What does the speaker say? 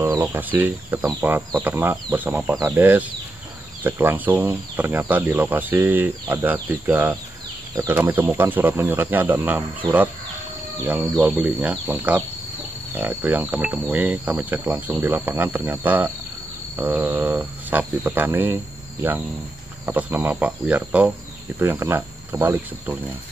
Lokasi ke tempat peternak bersama Pak Kades, cek langsung, ternyata di lokasi ada 3, kami temukan surat menyuratnya ada 6 surat yang jual belinya lengkap. Ya, itu yang kami temui, kami cek langsung di lapangan, ternyata sapi petani yang atas nama Pak Wiyarto itu yang kena terbalik sebetulnya.